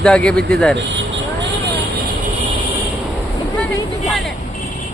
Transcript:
ಬಿದ್ದಾಗೆ ಬಿದ್ದಿದ್ದಾರೆ.